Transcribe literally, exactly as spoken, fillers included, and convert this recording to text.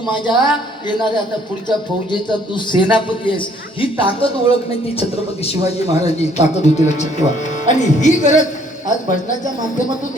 माझ्या येणाऱ्या आता पुढच्या फौजेचा तू सेनापती आहेस. ही ताकद ओळखणे ती छत्रपती शिवाजी महाराजांची ताकद होती, लक्षात ठेवा. आणि ही गरज आज भजनाच्या माध्यमातून.